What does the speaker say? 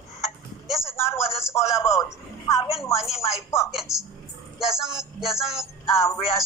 This is not what it's all about. Having money in my pocket doesn't reassure.